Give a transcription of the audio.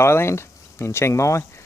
Thailand, in Chiang Mai.